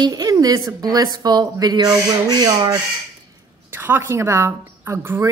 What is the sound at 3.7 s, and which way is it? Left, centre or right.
Speech, right.